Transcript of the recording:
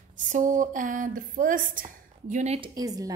So the first unit is